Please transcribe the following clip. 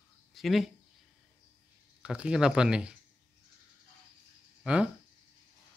Sini. Kaki kenapa nih? Hah?